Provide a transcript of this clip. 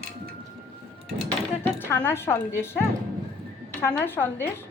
এটা একটা ছানার সন্দেশ। হ্যাঁ, ছানার সন্দেশ।